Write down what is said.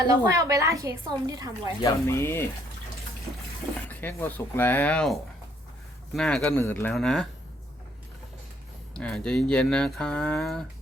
แล้วค่อยเอาไปราดเค้กส้มที่ทำไว้ ตอนนี้ เค้กเราสุกแล้ว หน้าก็หนืดแล้วนะ ใจเย็นๆนะคะ